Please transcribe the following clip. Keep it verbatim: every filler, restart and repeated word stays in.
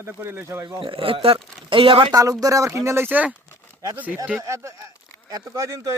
এই আবার তালুকদারে আবার কিনে লইছে। এত এত এত কয়দিন তো।